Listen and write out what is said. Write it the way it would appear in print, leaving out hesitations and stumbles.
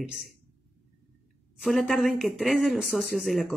Fue la tarde en que tres de los socios de la